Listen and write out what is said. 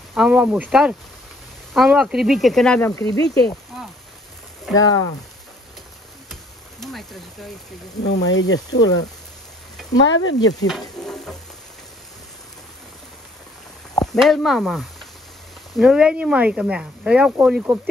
Am luat muștar, am luat cribite, că n-aveam cribite. Da. Nu mai trage, că este destul. Nu mai e destulă. Mai avem de fript. Vezi, mama, nu veni maică mea, să iau cu elicopter.